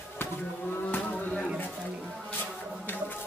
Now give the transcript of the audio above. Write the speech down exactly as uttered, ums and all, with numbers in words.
Nahihirapan eh.